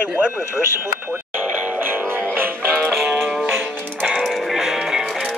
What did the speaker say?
What reversible port?